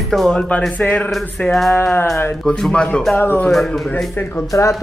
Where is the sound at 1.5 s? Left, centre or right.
Centre.